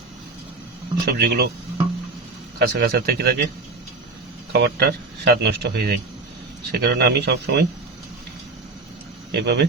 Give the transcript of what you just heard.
সবজিগুলো কাঁচা কাঁচা থেকে থাকে, খাবারটার স্বাদ নষ্ট হয়ে যায়। সে কারণে আমি সবসময় এভাবে।